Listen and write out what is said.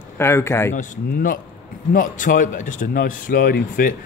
Okay. Nice, not tight, but just a nice sliding fit.